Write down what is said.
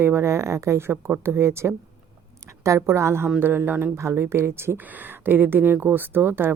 এবারে একাই সব করতে হয়েছে। তারপর আলহামদুলিল্লাহ অনেক ভালোই পেরেছি। তো ঈদের দিনের গোস্ত, তার।